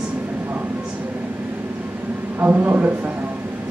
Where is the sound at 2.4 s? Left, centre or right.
Right.